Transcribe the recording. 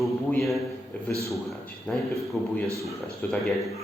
Próbuję wysłuchać, najpierw próbuję słuchać. To tak jak